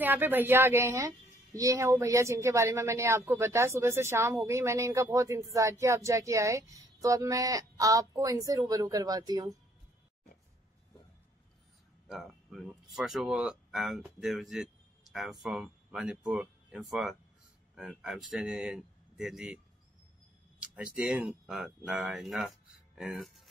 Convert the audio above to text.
यहाँ पे भैया आ गए हैं। ये हैं वो भैया जिनके बारे में मैंने आपको बताया। सुबह से शाम हो गई, मैंने इनका बहुत इंतजार किया, अब जाके आए। तो अब मैं आपको इनसे रूबरू करवाती हूँ। First of all, I'm Devjit. I'm from Manipur, Imphal, and I'm standing in Delhi. I stay in Narayana, and